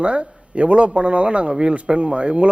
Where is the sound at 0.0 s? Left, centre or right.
Right.